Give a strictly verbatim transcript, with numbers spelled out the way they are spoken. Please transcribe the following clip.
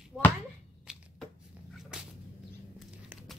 One.